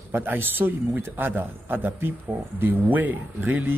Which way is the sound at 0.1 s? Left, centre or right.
Right.